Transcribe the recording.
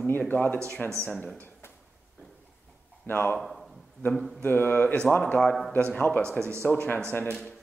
Need a God that's transcendent. Now, the Islamic God doesn't help us because he's so transcendent.